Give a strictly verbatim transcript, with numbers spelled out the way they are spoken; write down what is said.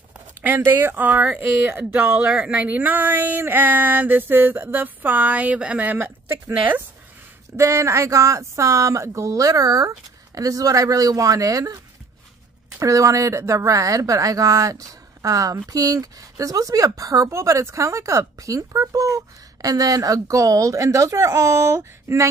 And they are a dollar ninety-nine, and this is the five millimeter thickness. Then I got some glitter, and this is what I really wanted. I really wanted the red, but I got um, pink. This is supposed to be a purple, but it's kind of like a pink purple, and then a gold. And those were all